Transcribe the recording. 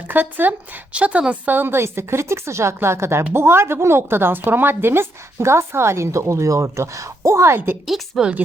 Katı, çatalın sağında ise kritik sıcaklığa kadar buhar ve bu noktadan sonra maddemiz gaz halinde oluyordu. O halde X bölgesi.